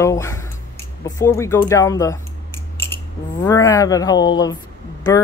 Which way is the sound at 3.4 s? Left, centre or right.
Centre.